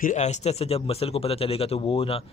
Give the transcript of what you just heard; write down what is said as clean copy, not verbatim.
फिर आहिस्ता आहिस्ता जब मसल को पता चलेगा तो वो ना।